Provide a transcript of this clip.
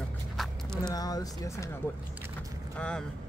I don't know, yes, I know, but.